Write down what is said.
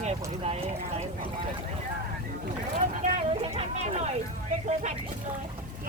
ไม่ได้เลยฉันผัดแม่หน่อยไม่เคยผัดกินเลย